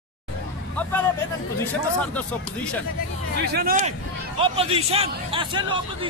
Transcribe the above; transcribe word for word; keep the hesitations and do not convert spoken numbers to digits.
अब पहले इन्हां पोजीशन तो सर दसो, पोजीशन पोजीशन है और पोजीशन ऐसे लो।